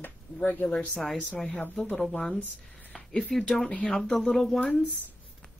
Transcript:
Regular size, so I have the little ones. If you don't have the little ones,